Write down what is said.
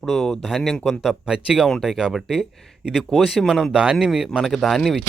ధాన్యం కొంత పచ్చిగా ఉంటాయి కాబట్టి ఇది కోసి మనం మనకి ధాన్యం.